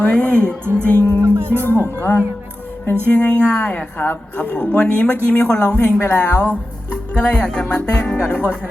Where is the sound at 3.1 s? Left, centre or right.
Left.